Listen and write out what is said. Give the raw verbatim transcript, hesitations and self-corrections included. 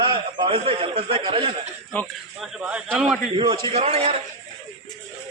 ભાવેશભાઈ, જલ્પેશભાઈ કરે છે ને? ઓકે, ચાલો. ભીડ ઓછી કરો ને યાર.